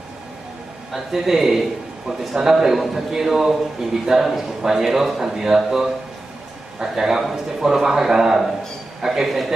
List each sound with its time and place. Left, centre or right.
0.9 s a man's voice: centre